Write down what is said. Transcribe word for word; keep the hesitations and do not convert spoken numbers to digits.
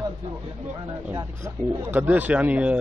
وقداش يعني؟